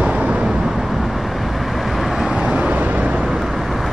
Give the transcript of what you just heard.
(no speech)